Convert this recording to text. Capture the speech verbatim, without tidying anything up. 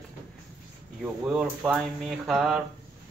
You will find me hard.